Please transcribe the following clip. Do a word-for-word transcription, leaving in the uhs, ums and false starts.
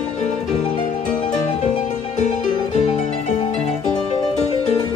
(no speech)